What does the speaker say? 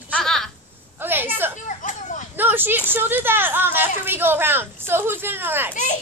Okay, so do her other one. No, she'll do that after we go around. So who's gonna go next? Me.